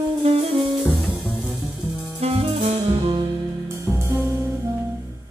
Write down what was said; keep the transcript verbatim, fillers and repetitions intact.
(no speech)